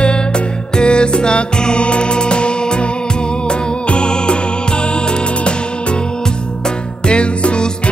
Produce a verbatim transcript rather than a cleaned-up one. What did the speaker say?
Esa cruz en sus